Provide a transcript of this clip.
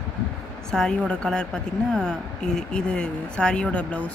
சாரியோட கலர் பார்த்திங்கன்னா இது சாரியோட ப்ளவுஸ்.